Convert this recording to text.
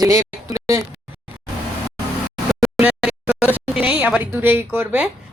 লেপ তুলে নেই, আবার দূরেই করবে।